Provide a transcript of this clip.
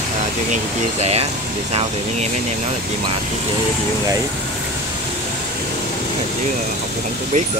Chưa nghe chị chia sẻ. Vì sau thì mới nghe mấy anh em nói là chị mệt, chị chịu nghỉ chứ họ cũng không có biết được.